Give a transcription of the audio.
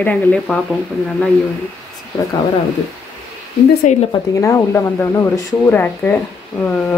ஆங்கிள்லேயே பார்ப்போம், கொஞ்சம் நல்லா சூப்பராக கவர் ஆகுது. இந்த சைடில் பார்த்தீங்கன்னா உள்ளே வந்தோடனே ஒரு ஷூ ரேக்கு.